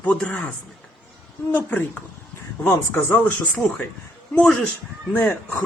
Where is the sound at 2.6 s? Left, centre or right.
Left.